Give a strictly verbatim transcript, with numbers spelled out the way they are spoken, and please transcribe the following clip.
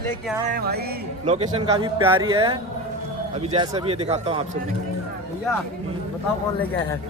लेके आए हैं भाई। लोकेशन काफी प्यारी है। अभी जैसा भी है दिखाता हूँ आप सभी। भैया बताओ कौन लेके आया है?